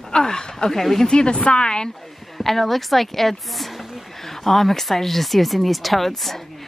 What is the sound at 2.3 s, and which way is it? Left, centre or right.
Speech, centre.